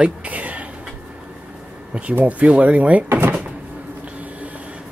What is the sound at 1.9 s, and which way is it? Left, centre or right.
Speech, right.